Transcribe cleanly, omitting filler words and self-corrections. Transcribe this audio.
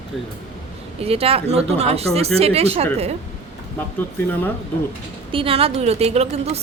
এই যেটা নতুন আসছে সেটের সাথে, মাত্র 3 আনা 2 রতি। 3 আনা 2 রতি। এগুলো কিন্তু।